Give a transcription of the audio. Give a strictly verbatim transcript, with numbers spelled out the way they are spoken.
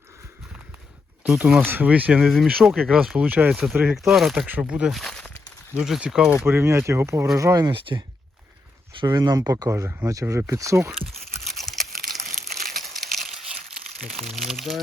Тут у нас висіяний мішок, якраз виходить три гектара, так що буде дуже цікаво порівняти його по врожайності, що він нам покаже. Наче вже підсох. Так виглядає.